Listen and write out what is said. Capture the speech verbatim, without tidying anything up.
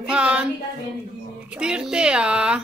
Khan tir te a.